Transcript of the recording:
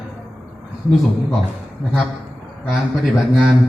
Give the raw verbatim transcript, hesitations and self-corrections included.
นุสงฆ์ก่อนนะครับ การปฏิบัติงาน